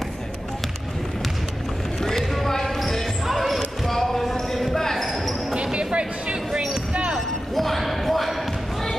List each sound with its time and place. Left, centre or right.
2.0 s basketball bounce: centre
5.5 s basketball bounce: right
7.5 s basketball bounce: centre